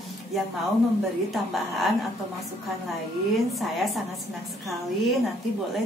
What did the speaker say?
Yang mau memberi tambahan atau masukan lain, saya sangat senang sekali. Nanti boleh.